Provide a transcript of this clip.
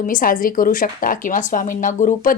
तुम्ही साजरी करू शकता किंवा स्वामींना गुरुपद.